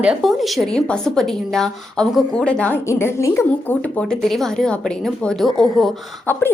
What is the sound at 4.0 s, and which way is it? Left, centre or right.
Speech, centre.